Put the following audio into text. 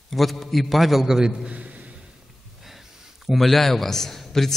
Вот и Павел говорит: умоляю вас,